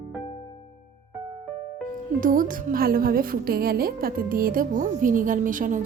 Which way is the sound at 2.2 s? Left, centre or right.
Right.